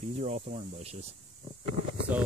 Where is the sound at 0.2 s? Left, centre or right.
Right.